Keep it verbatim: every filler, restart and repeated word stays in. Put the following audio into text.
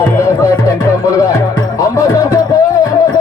आमदार साहेब, त्यांचा मुलगा अंबादासचा.